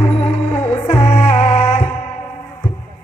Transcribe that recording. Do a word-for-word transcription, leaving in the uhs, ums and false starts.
สา